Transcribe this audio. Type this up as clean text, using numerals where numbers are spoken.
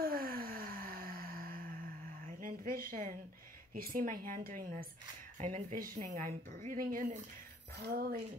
And envision, if you see my hand doing this, I'm envisioning I'm breathing in and pulling.